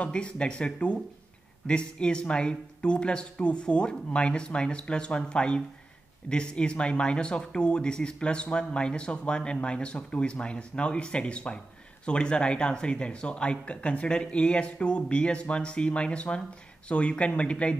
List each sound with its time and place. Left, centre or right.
0.0 s speech: left